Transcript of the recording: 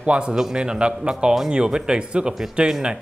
Qua sử dụng nên là đã có nhiều vết trầy xước ở phía trên này.